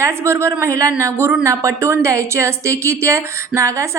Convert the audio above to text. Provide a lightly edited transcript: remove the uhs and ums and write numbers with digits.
त्याचबरोबर महिलांना गुरूंना पटवून द्यायचे असते की त्या नागासारख्या.